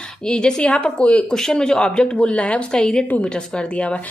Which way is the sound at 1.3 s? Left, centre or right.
Centre.